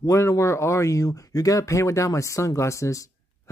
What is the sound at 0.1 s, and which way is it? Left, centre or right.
Speech, left.